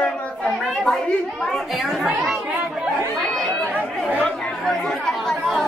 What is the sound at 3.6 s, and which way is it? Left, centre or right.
Chatter, left.